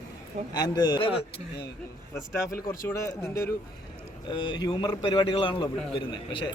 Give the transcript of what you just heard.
And first ഹാഫിൽ കുറച്ചുകൂടെ ഇതിന്റെ ഒരു ഹ്യൂമർ പരിപാടികളാണല്ലോ വരുന്നത്. പക്ഷെ.